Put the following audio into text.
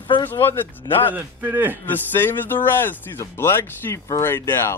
First one that's not doesn't fit in. The same as the rest. He's a black sheep for right now.